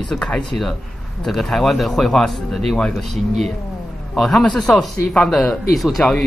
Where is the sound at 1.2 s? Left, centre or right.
Centre.